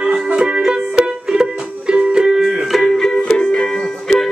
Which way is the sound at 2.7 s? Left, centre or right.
Centre.